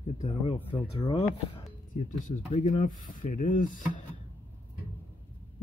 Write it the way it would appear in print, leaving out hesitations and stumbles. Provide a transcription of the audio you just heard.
Get that oil filter off. See if this is big enough. It is.